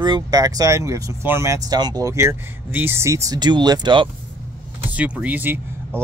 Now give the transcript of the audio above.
Backside, we have some floor mats down below here. These seats do lift up super easy.